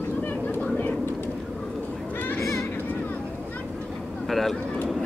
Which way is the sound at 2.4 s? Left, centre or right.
Left.